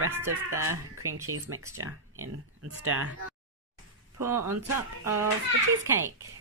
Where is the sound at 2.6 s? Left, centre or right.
Right.